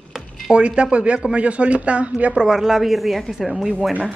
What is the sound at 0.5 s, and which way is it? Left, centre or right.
Speech, right.